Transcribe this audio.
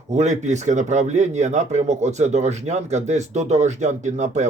Гуляйпільське направлення, напрямок, оце Дорожнянка, десь до Дорожнянки, напевно.